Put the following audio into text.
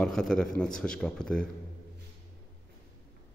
Arxa tərəfinə çıxış qapıdır.